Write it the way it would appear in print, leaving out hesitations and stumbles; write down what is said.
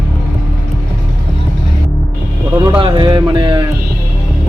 ঘটনাটা হে মানে।